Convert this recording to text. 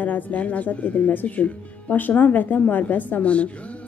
Ərazilərin azad edilməsi üçün başlanan Vətən müharibəsi zamanı.